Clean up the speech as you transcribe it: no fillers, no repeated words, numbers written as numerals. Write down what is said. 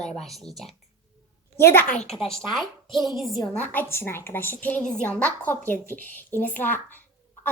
Başlayacak. Ya da arkadaşlar, televizyonu açın arkadaşlar. Televizyonda kopya mesela.